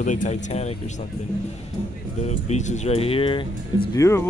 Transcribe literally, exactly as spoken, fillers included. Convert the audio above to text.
The Titanic or something. The beach is right here. It's beautiful.